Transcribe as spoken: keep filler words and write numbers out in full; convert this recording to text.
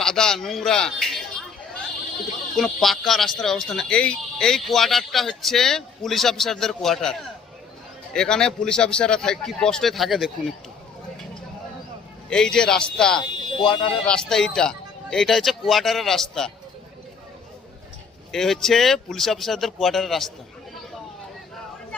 কাদা নোংরা, কিন্তু কোনো পাকা রাস্তার ব্যবস্থা নেই। এই এই কোয়ার্টারটা হচ্ছে পুলিশ অফিসারদের কোয়ার্টার। এখানে পুলিশ অফিসাররা থাকে, কি কষ্টে থাকে দেখুন একটু। এই যে রাস্তা, কোয়ার্টারের রাস্তা এইটা, এইটা হচ্ছে কোয়ার্টারের রাস্তা। এই হচ্ছে পুলিশ অফিসারদের কোয়ার্টারের রাস্তা।